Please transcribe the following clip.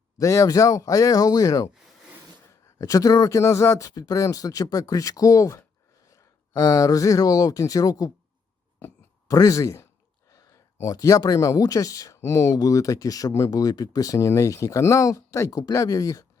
Де я взяв, а я його виграв. 4 роки назад підприємство ЧП Крючков розігрувало в кінці року призи. От, я приймав участь, умови були такі, щоб ми були підписані на їхній канал, та й купляв я їх.